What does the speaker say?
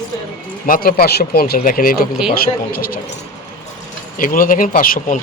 মাত্র 550। দেখেন, এটা কিন্তু 550 টাকা। এগুলো দেখেন 550।